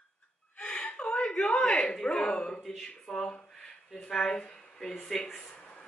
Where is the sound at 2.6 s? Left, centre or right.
Centre.